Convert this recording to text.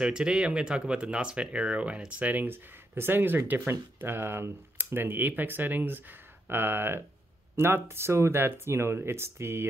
So today I'm going to talk about the Nosfet Aero and its settings. The settings are different than the Apex settings. Not so that, you know, it's the